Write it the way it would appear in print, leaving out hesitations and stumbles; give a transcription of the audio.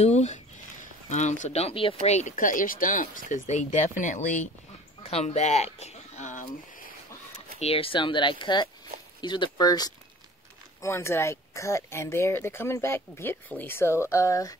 So don't be afraid to cut your stumps because they definitely come back. Here's some that I cut. These were the first ones that I cut, and they're coming back beautifully. So